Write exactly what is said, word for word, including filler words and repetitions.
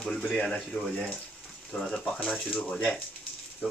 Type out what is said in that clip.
बुलबुले आना शुरू हो जाए, थोड़ा सा पकना शुरू हो जाए। तो।